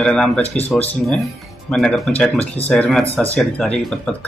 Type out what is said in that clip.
मेरा नाम ब्रजकिशोर सिंह है। मैं नगर पंचायत मछली शहर में अधिशासी अधिकारी के पद पर।